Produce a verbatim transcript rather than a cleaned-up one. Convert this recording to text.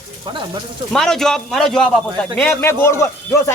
પણ અમારે તો મારો જવાબ મારો જવાબ આપો સાહેબ. મેં મેં ગોળ ગોળ જો સાહેબ.